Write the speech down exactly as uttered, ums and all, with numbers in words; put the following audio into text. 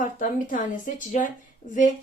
Karttan bir tane seçeceğim ve